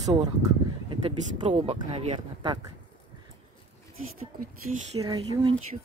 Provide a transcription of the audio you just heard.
40. Это без пробок, наверное, так. Здесь такой тихий райончик.